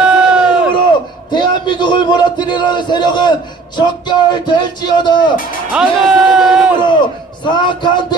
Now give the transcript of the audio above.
예수님의 이름으로 대한민국을 무너뜨리려는 세력은 척결될지어다. 예수님의 이름으로 사악한.